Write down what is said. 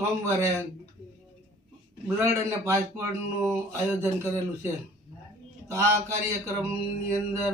સોમવારે બ્લડ અને પાસપોર્ટનું આયોજન કરેલું છે. તો આ કાર્યક્રમની અંદર.